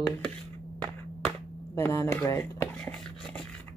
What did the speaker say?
Banana bread.